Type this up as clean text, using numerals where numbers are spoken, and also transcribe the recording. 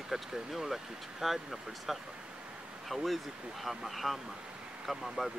Katika eneo la kiitikadi na falsafa hawezi kuhamahama kama ambavyo.